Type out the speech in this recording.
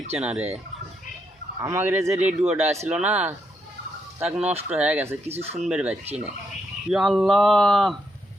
হচ্ছে না রে। আমাদের যে রেডিওটা ছিল না, তাক নষ্ট হয়ে গেছে, কিছু শুনবে পাচ্ছি না। আল্লাহ।